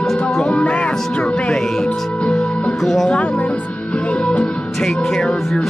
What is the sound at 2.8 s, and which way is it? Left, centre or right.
Music, centre.